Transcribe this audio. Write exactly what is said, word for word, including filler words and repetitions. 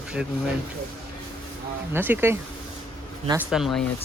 Fragment નથી કંઈ નાસ્તાનું અહીંયા.